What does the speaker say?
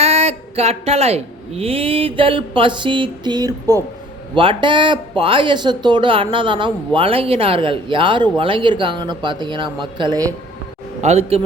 கட்டளை ஈதல் பசி தீர்ப்போம். வடை பாயசத்தோடு அன்னதானம் வழங்கினார்கள். யார் வழங்கியிருக்காங்கன்னு பார்த்தீங்கன்னா மக்களே, அதுக்கு.